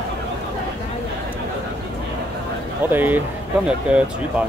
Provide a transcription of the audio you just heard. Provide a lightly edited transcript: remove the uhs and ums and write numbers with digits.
我哋今日嘅主辦。